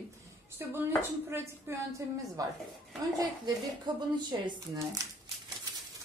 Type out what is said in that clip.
İşte bunun için pratik bir yöntemimiz var. Öncelikle bir kabın içerisine